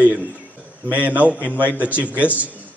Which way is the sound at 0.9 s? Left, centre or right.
Right.